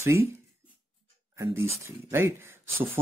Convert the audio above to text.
3 and these 3, right? So